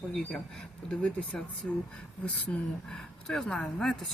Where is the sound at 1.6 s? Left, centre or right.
Centre.